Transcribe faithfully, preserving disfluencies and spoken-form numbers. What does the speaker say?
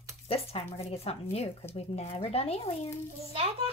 This time we're gonna get something new because we've never done aliens.